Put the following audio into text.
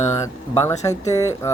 বাংলা সাহিত্যে।